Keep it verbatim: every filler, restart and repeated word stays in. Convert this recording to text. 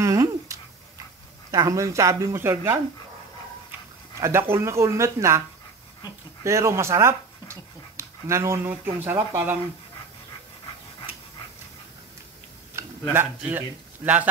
Mm-hmm. Tama yung sabi mo, Sir John. Ada kulmet-kulmet na. Pero masarap. Nanunot yung sarap, parang Lasang chicken. Lasa.